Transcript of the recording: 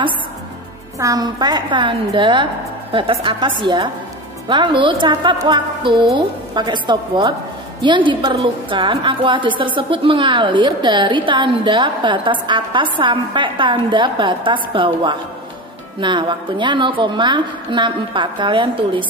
Sampai tanda batas atas ya. Lalu catat waktu pakai stopwatch yang diperlukan aquades tersebut mengalir dari tanda batas atas sampai tanda batas bawah. Nah, waktunya 0,64 kalian tulis.